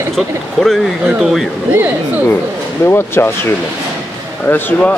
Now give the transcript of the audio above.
ちょっとこれ意外と多いよね。うん。これはチャーシュー麺。林は。